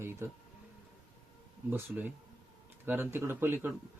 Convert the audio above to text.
इथं बसलोय, कारण तिकडं पलीकडं.